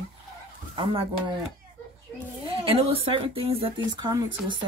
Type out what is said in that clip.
I'm not going to. And it was certain things that these karmics would say.